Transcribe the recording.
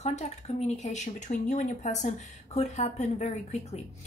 Contact communication between you and your person could happen very quickly.